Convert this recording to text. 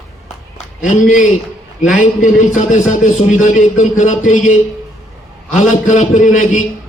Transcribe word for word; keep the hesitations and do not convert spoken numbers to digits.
એમની લાઇટની બિલ સાથે સાથે સુવિધા બી એકદમ ખરાબ થઈ ગઈ, હાલત ખરાબ કરી નાખી.